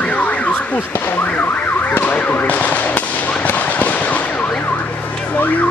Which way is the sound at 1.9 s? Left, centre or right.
Left.